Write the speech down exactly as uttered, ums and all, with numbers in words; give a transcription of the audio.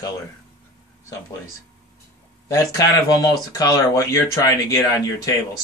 Color someplace. That's kind of almost the color of what you're trying to get on your table.